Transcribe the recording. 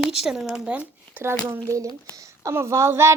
Hiç tanımam ben. Trabzon değilim. Ama Valverde.